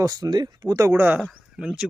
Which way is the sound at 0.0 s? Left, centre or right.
Right.